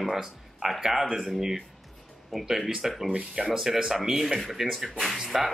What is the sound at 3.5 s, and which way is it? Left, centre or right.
Speech, centre.